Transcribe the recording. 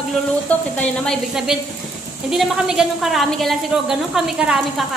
Magluluto, kita niyo naman, ibig sabihin, hindi naman kami ganun karami, kailangan siguro ganun kami karami.